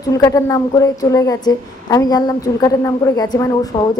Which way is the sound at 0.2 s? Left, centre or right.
Centre.